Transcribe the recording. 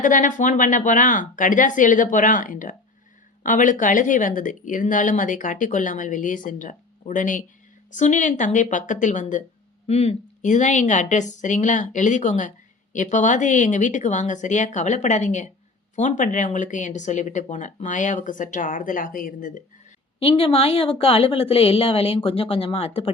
தானே ஃபோன் பண்ண போறான், கடிதாசி எழுத போறான் என்றார். அவளுக்கு அழுகை வந்தது. இருந்தாலும் அதை காட்டிக்கொள்ளாமல் வெளியே சென்றார். உடனே சுனிலின் தங்கை பக்கத்தில் வந்து, இதுதான் எங்க அட்ரஸ், சரிங்களா, எழுதிக்கோங்க. எப்பவாவது எங்க வீட்டுக்கு வாங்க, சரியா, கவலைப்படாதீங்க, ஃபோன் பண்றேன் உங்களுக்கு என்று சொல்லிவிட்டு போனாள். மாயாவுக்கு சற்று ஆறுதலாக இருந்தது. இங்க மாயாவுக்கு அலுவலகத்துல எல்லா வேலையும் கொஞ்சம் கொஞ்சமா அத்துப்படி.